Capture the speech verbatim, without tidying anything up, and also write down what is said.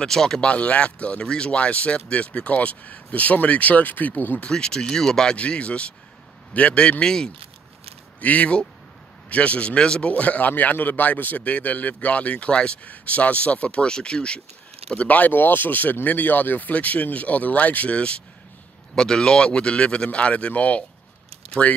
To talk about laughter. And the reason why I said this, because there's so many church people who preach to you about Jesus, yet they mean, evil, just as miserable. I mean, I know the Bible said they that live godly in Christ shall suffer persecution. But the Bible also said many are the afflictions of the righteous, but the Lord will deliver them out of them all. Praise.